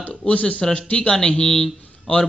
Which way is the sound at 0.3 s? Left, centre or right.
Left.